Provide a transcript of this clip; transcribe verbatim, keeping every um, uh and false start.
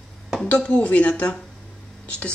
До половината. Ще